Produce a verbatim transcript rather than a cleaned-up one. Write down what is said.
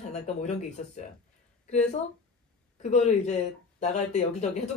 장난감 뭐 이런 게 있었어요. 그래서 그거를 이제 나갈 때 여기저기 해두고.